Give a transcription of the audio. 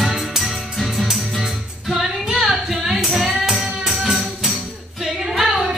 Climbing up giant hills, thinking how we're